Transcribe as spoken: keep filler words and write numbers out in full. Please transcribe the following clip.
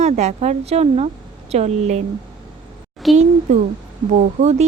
দেখার জন্য চললেন। কিন্তু বহুদিন।